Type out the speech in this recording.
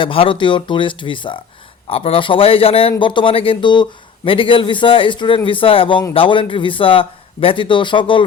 ভারতীয় tourist visa. আপনারা সবাই জানেন, বর্তমানে কিন্তু medical visa, student visa এবং double entry visa ব্যতীত সকল